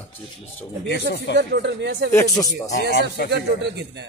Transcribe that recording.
Chief minister. Figure total मियां साहब, 187। मियां साहब, figure total कितना है?